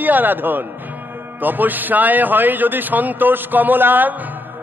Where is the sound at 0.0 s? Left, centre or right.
Right.